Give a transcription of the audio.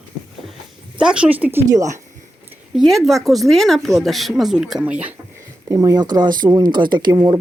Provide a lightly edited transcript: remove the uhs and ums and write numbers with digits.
Так що ось такі діла. Є два козли на продаж, мазулька моя. Ти моя красунька з таким.